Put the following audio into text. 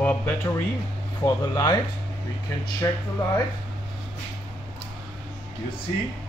Our battery for the light, we can check the light. You see?